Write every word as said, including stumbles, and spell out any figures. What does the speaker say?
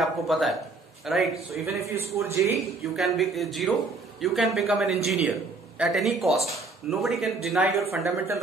आपको पता है, right? So even if you score J E E, you can be zero, you can become an engineer at any cost. Nobody can deny your fundamental.